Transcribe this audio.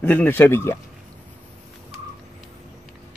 ഇതിൽ നിക്ഷേപിക്കുക.